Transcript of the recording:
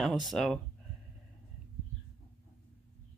So.